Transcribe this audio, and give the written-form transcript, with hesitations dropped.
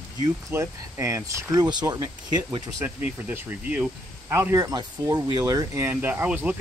U-clip and screw assortment kit, which was sent to me for this review, out here at my four-wheeler, and I was looking